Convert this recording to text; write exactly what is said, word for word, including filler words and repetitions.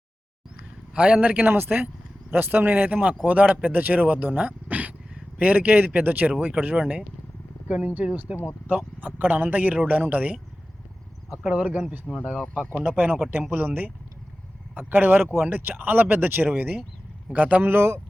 Hi అందరికీ నమస్తే. ప్రస్తుతం నేనైతే మా కోదాడ పెద్ద చెరువు వద్ద ఉన్నా. పేరుకే ఇది పెద్ద చెరువు. ఇక్కడ చూడండి, ఇక్కడ నుంచి చూస్తే మొత్తం అక్కడ అనంతగిరి రోడ్డు అని ఉంటుంది, అక్కడ వరకు కనిపిస్తుంది అన్నమాట. ఆ కొండపైన ఒక టెంపుల్ ఉంది, అక్కడి వరకు. అంటే చాలా పెద్ద చెరువు ఇది. గతంలో.